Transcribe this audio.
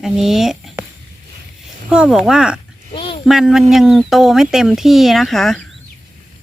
อันนี้ พ่อบอกว่ามันยังโตไม่เต็มที่นะคะ